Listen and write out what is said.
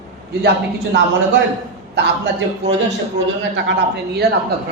যদি আপনি কিছু না মনে করেন, তা আপনার যে প্রয়োজন সে প্রয়োজনের টাকাটা আপনি নিয়ে যান, আপনার।